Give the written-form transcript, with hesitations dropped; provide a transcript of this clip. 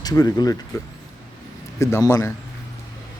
To be regulated. ಇದು ನಮ್ಮನೆ.